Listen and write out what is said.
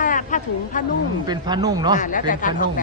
ผ้าถุงผ้านุ่ง เป็นผ้านุ่งเนาะ แล้วแต่ เป็นผ้านุ่ง การออกแบบ